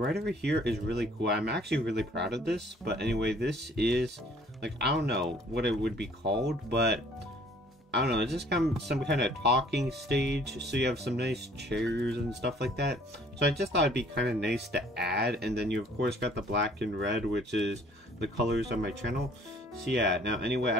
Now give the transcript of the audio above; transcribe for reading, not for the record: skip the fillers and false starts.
Right over here is really cool. I'm actually really proud of this, but anyway, this is like, I don't know what it would be called, but I don't know, it's just kind of some kind of talking stage. So you have some nice chairs and stuff like that. So I just thought it'd be kind of nice to add. And then you of course got the black and red, which is the colors on my channel. So yeah, now anyway, I